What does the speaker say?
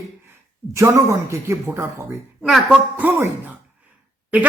জনগণকে কে ভোটার হবে না, কখনোই না। এটা।